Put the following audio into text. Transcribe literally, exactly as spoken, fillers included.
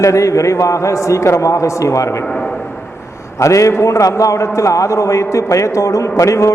நல்லதை விரைவாக சீக்கிரமாக செய்வார்கள். அதே போன்று அல்லாஹ்விடத்தில் ஆதரவு வைத்து பயத்தோடும் பணிவோடும்.